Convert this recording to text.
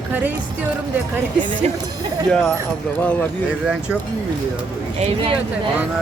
Kare istiyorum diyor, kare istiyorum. Ya abla vallahi bir Evren çok mu biliyor bu işi? Evren güzel. Ona.